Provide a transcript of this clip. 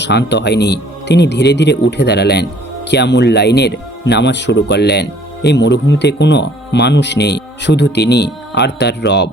শান্ত হয়নি। তিনি ধীরে ধীরে উঠে দাঁড়ালেন, কিয়ামুল লাইলের নামাজ শুরু করলেন। এই মরুভূমিতে কোনো মানুষ নেই, শুধু তিনি আর তার রব।